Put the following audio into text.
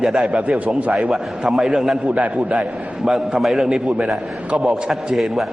จะได้ประเทศสงสัยว่าทำไมเรื่องนั้นพูดได้พูดได้ทำไมเรื่องนี้พูดไม่ได้ ก็บอกชัดเจนว่า